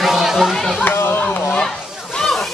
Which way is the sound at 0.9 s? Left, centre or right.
Left.